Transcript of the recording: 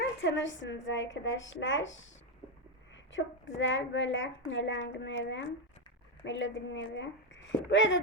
Tanırsınız arkadaşlar. Çok güzel böyle Nelang'ın evi. Melody'nin evi. Burada.